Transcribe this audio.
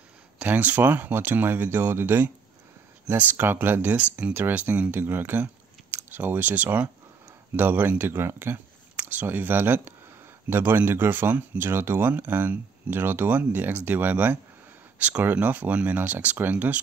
Thanks for watching my video today. Let's calculate this interesting integral, okay? So which is our double integral, okay? So evaluate double integral from 0 to 1 and 0 to 1 dx dy by square root of 1 minus x square into.